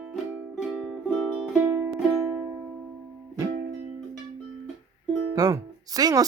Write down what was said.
응? Sing a.